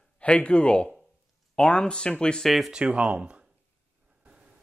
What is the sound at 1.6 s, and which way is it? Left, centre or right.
Speech, left.